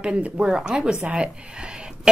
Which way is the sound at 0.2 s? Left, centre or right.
Right.